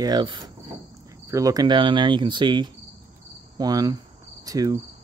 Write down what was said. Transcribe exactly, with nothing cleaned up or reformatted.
You have, if you're looking down in there, you can see one, two,